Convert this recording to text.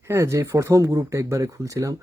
হ্যাঁ, যে প্রথম গ্রুপটা একবারে খুলছিলাম।